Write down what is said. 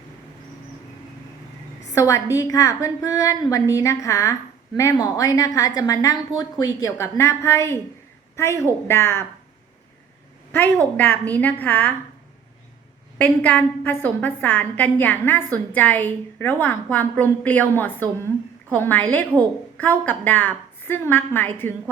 สวัสดีค่ะเพื่อนๆ วันนี้นะคะ แม่หมออ้อยนะคะจะมานั่งพูดคุยเกี่ยวกับหน้าไพ่ไพ่หกดาบ ไพ่หกดาบนี้นะคะ เป็นการผสมผสานกันอย่างน่าสนใจ ระหว่างความกลมเกลียวเหมาะสมของหมายเลข 6 เข้ากับดาบ ซึ่งมักหมายถึง